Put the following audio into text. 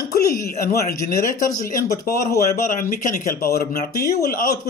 كل الأنواع ال generators، ال input power هو عبارة عن mechanical power بنعطيه، وال output.